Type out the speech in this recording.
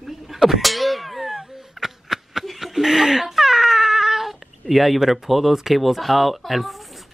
Yeah, you better pull those cables out and.